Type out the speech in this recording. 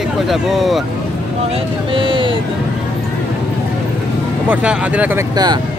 Que coisa boa. Morrendo de medo. Vou mostrar a Adriana como é que tá.